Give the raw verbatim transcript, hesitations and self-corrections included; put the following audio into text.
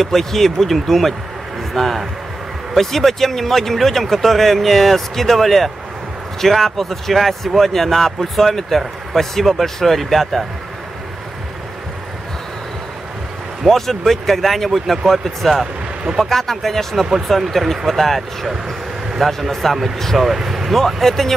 Плохие, будем думать, не знаю. Спасибо тем немногим людям, которые мне скидывали вчера, позавчера, сегодня на пульсометр. Спасибо большое, ребята. Может быть, когда-нибудь накопится. Но пока там, конечно, на пульсометр не хватает еще. Даже на самый дешевый. Но это не